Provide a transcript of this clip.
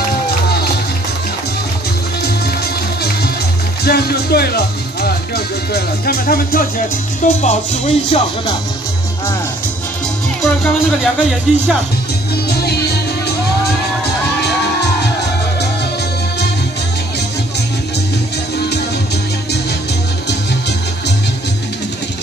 这样就对了，啊，这样就对了。看看他们跳起来都保持微笑，看没有？哎，不然刚刚那个两个眼睛吓死。